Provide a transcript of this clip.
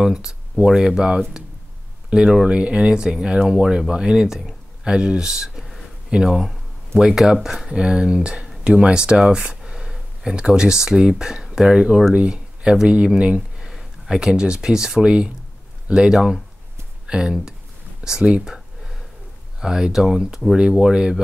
Don't worry about literally anything. I don't worry about anything. I just wake up and do my stuff and go to sleep very early every evening. I can just peacefully lay down and sleep. I don't really worry about.